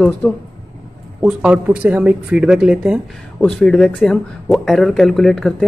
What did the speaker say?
दोस्तों उस आउटपुट से हम एक फीडबैक लेते हैं, उस फीडबैक से हम वो एरर कैलकुलेट करते हैं।